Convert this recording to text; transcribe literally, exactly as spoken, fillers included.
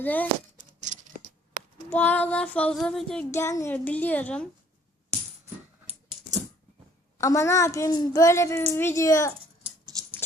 Bu aralar fazla video gelmiyor biliyorum. Ama ne yapayım, böyle bir video.